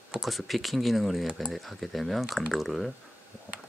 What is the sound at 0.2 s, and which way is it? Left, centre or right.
Speech, centre.